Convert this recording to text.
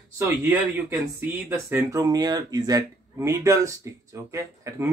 So here you can see the centromere is at middle stage, okay, at